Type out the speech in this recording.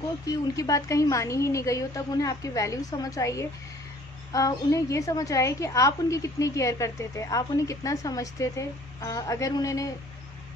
कि उनकी बात कहीं मानी ही नहीं गई हो, तब उन्हें आपकी वैल्यू समझ आई है। उन्हें ये समझ आए कि आप उनकी कितनी केयर करते थे, आप उन्हें कितना समझते थे। अगर उन्होंने।